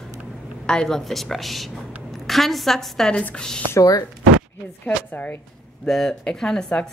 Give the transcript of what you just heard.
I love this brush. Kind of sucks that it's short, his coat, sorry. It kind of sucks.